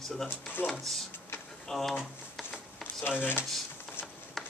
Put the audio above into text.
So that's plus r sine x.